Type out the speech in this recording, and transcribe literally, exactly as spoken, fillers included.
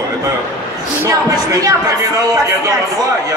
Это Меня, ну, обычная меня терминология Дома два. Я